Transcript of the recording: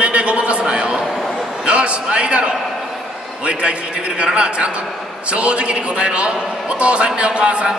年齢ごまかすなよ。よし、まあいいだろう。もう一回聞いてみるからな、ちゃんと正直に答えろ。お父さんにお母さん。